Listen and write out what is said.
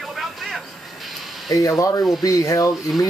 A lottery will be held immediately.